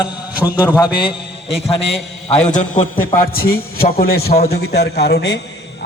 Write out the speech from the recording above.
সুন্দরভাবে এখানে আয়োজন করতে পারছি সকলের সহযোগিতার কারণে।